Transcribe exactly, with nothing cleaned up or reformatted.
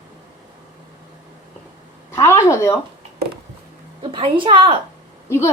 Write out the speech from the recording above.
다 마셔야 돼요. 이거 반샷. 이거.